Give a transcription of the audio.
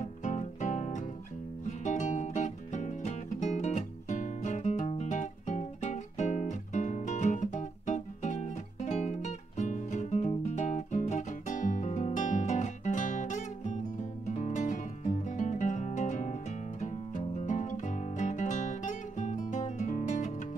(no speech)